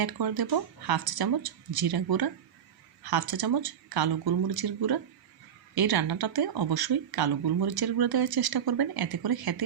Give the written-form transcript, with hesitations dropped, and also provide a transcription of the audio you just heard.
Add করে দেব half চা চামচ জিরা গুঁড়া, হাফ চা চামচ কালো গোলমরিচের গুঁড়া। এই রান্নাটাতে অবশ্যই কালো গোলমরিচের গুঁড়া দেওয়ার চেষ্টা করবেন, এতে করে খেতে।